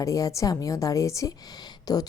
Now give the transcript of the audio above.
দাঁড়িয়ে আছে, আমিও দাঁড়িয়েছি। তো।